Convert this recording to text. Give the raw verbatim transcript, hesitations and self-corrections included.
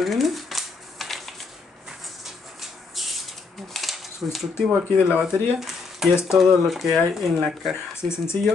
Viene su instructivo aquí de la batería y es todo lo que hay en la caja, así de sencillo.